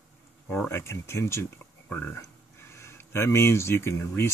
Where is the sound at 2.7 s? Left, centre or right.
Left.